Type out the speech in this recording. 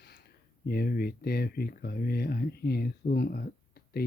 Yepi te bhikkhave ahesuṃ